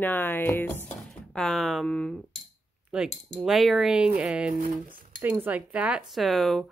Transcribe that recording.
Like layering and things like that. So